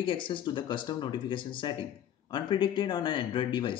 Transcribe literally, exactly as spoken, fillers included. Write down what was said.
Quick access to the custom notification setting, unpredicted on an Android device.